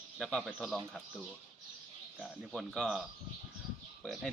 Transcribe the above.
แล้วก็ไปทดลองขับดู ก็นิพนธ์ก็ เปิดให้